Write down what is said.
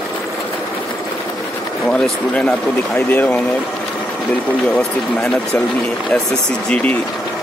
हमारे स्टूडेंट आपको दिखाई दे रहे होंगे, बिल्कुल व्यवस्थित मेहनत चल रही है। SSC GD।